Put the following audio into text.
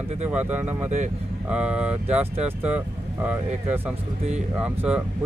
शांतते वातावरणामध्ये जास्त जास्त एक संस्कृती आमचं.